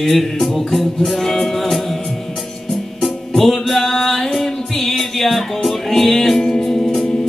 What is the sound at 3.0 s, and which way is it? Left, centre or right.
Music, centre.